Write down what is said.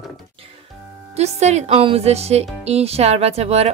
دوست دارید آموزش این شربت بار.